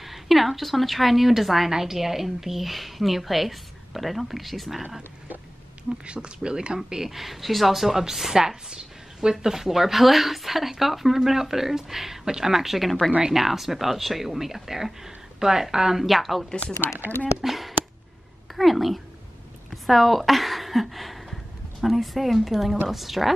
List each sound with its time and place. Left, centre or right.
0.0 s a woman's voice: centre
6.0 s speech: right
7.1 s a woman's voice: centre
16.1 s a woman's voice: centre
17.4 s a sound: centre
18.6 s a woman's voice: centre